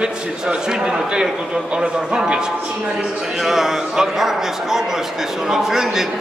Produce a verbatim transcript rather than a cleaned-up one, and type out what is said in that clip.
Ütlesid, sa sündinud tegelikult oled Arhangelskis. Ja Arhangelski oblastis olen sündinud.